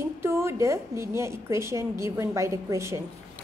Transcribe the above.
Into the linear equation given by the question.